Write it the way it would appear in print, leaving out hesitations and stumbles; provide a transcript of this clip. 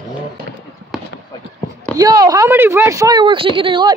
Yo, how many red fireworks are you gonna light?